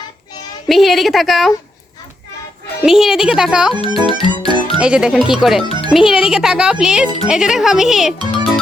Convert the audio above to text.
মিহির এদিকে তাকাও, মিহির এদিকে তাকাও। এই যে দেখেন কি করে। মিহির এদিকে তাকাও প্লিজ। এই যে দেখো মিহির।